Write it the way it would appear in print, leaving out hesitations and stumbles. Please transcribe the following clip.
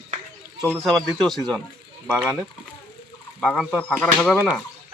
চলতেছে আবার দ্বিতীয় সিজন বাগানের। বাগান তো আর ফাঁকা রাখা যাবে না।